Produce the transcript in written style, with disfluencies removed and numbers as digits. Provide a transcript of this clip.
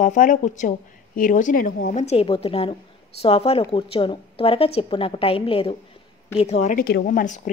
సోఫాలో కూర్చో. ఈరోజు నేను హోమం చేయబోతున్నాను. సోఫాలో కూర్చోను. త్వరగా చెప్పు, నాకు టైం లేదు. ఈ ధోరణికి రుమ మనసు.